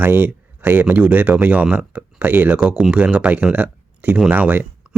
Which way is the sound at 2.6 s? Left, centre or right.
Centre.